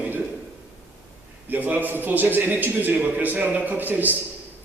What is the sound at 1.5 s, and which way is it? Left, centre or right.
A man's voice, right.